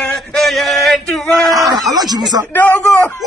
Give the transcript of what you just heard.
Tuma. Alhaji Musa. Dogo.